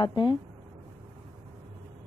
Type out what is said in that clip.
आते हैं।